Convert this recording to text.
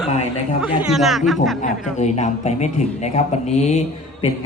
มายนะครับญาติพี่น้องที่ผมอาจจะเอ่ยนามไปไม่ถึงนะครับ วันนี้เป็น